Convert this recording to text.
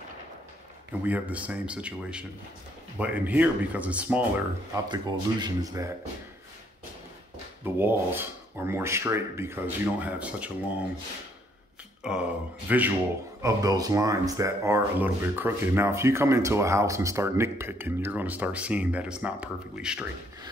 And we have the same situation. But in here, because it's smaller, optical illusion is that the walls are more straight because you don't have such a long visual of those lines that are a little bit crooked. Now, if you come into a house and start nitpicking, you're going to start seeing that it's not perfectly straight.